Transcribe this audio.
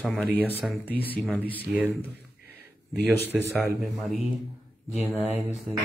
A María Santísima diciendo: Dios te salve María, llena eres de